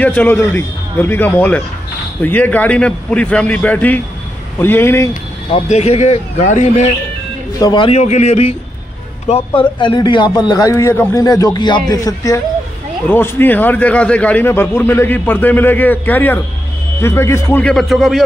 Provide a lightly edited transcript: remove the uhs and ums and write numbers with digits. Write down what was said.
चलो जल्दी, गर्मी का माहौल है। तो ये गाड़ी में पूरी फैमिली बैठी। और यही नहीं, आप देखेंगे गाड़ी में सवारियों के लिए भी प्रॉपर एलईडी यहाँ पर लगाई हुई है कंपनी ने, जो कि आप देख सकते हैं। रोशनी हर जगह से गाड़ी में भरपूर मिलेगी, पर्दे मिलेंगे, कैरियर जिसमें कि स्कूल के बच्चों का भी।